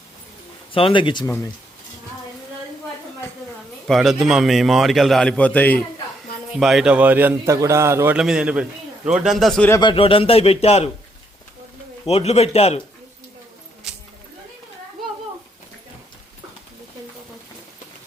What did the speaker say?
Sound తగ్గించు mummy. పడద్దు mummy, మామిడికాయలు రాలిపోతాయి. బయట వరి అంతా కూడా రోడ్ల మీద ఎండిపోయి, రోడ్డు అంతా సూర్యాపేట రోడ్డు అంతా పెట్టారు, ఒడ్లు పెట్టారు.